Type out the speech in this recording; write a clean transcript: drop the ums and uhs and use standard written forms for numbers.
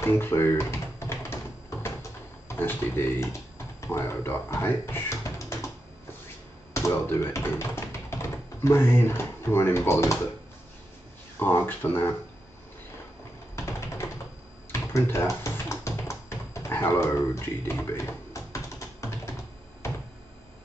Include stdio.h. We'll do it in main. We won't even bother with the args for now. Printf hello GDB.